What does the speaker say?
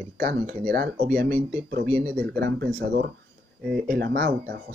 En general, obviamente, proviene del gran pensador el Amauta,